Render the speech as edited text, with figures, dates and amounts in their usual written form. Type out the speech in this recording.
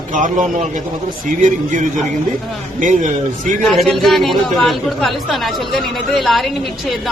కారులో ఉన్న వాళ్ళకైతే మాత్రం సీవియర్ ఇంజరీ జరిగింది. Severe head injury యాక్చువల్గా నేను వాళ్ళు కూడా కలుస్తాను. యాక్చువల్ గా నేనైతే లారీని హిట్ చేద్దాం.